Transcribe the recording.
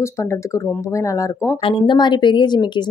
Use பண்ணுறதுக்கு ரொம்பவே நல்லாயிருக்கும். அண்ட் இந்த மாதிரி பெரிய ஜிமிக்கிஸ்.